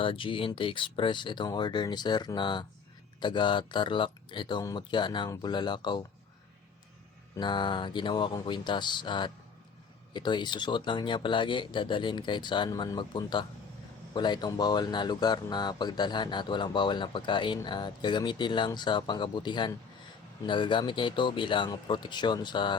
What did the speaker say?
GNT Express itong order ni sir na taga Tarlac, itong mutya ng Bulalakaw na ginawa kong kwintas, at ito ay isusuot lang niya palagi, dadalhin kahit saan man magpunta. Wala itong bawal na lugar na pagdalhan at walang bawal na pagkain at gagamitin lang sa pangkabutihan. Nagagamit niya ito bilang proteksyon sa